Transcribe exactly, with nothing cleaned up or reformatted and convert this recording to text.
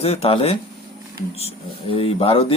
তাহলে এই বারো দিন।